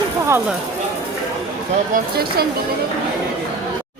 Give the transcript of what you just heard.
Pahalı. Ya bakacaksan dolara.